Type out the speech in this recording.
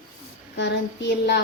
कारण तेल.